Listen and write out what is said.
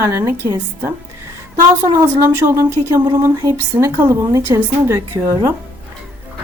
Kenarlarını kestim. Daha sonra hazırlamış olduğum kek hamurumun hepsini kalıbımın içerisine döküyorum.